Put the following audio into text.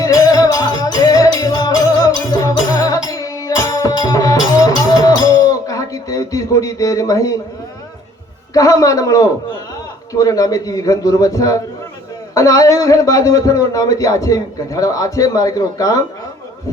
हो, कहा की 33 कोटी देवेर माही कहा मान मळो की ओर नामेती विघ्न दूर वच। अन आये विघ्न बाद वच, ओर नामेती आछे झाड, आछे मार्गेरो काम।